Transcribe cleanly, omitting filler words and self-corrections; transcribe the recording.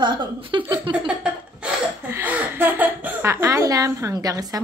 Paalam hanggang sa